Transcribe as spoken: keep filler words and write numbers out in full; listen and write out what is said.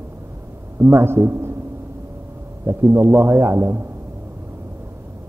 معست، لكن الله يعلم.